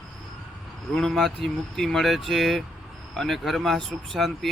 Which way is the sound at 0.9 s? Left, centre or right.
Centre.